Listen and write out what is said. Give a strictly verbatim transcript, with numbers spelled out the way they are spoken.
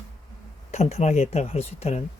탄탄하게 했다고 할 수 있다는.